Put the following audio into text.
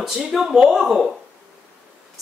Contigo, eu morro.